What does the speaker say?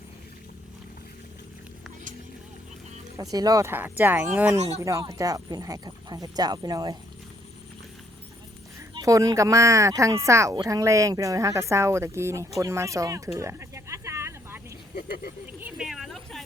ก็สิรอถาจ่ายเงินพี่น้องเขาเจ้าพี่ให้เขาเจ้าพี่น้องเอ้ย ฝนก็มาทั้งเช้าทั้งแลงพี่น้องเอ้ยหากะเช้าตะกี้นี่ฝนมาสองเทื่อ อยากอาสาละบาดนี้ ตะกี้แม่ว่าลกซอย